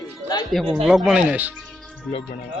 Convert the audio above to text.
એક વ્લોગ બનાવી નાખ. બ્લોગ બનાવ.